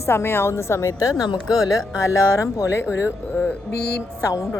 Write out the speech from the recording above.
സമയമാവുന്ന സമയത്ത് നമുക്ക് ഒരു അലാറം പോലെ ഒരു ബീം സൗണ്ട്.